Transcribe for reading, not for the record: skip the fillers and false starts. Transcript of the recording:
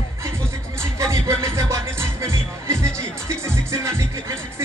6 4 6, me think you deep when me say badness is me mean. This the G, 66 in the clip, me 60.